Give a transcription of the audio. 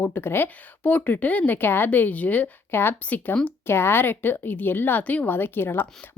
போட்டுக்கிறேன். போட்டுட்டு இந்த cabbage, capsicum, carrot இது எல்லாத்தையும் வதக்கிடலாம்.